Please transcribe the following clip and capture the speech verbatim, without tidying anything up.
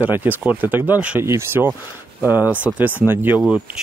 Discord и так дальше, и все, соответственно, делают.